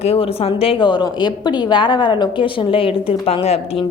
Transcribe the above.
ஒரு சந்தேகம் வரும், எப்படி வேறு வேறு லொக்கேஷனில் எடுத்திருப்பாங்க அப்படின்னு.